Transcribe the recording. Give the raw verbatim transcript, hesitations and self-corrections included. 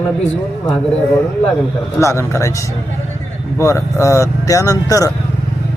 भिजवून महागऱ्या गाळून लागण करतात. लागण करायची. बरं, अ, त्यानंतर.